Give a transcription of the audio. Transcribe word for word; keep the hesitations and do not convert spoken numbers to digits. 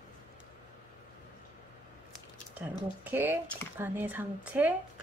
자, 이렇게 뒷판의 상체.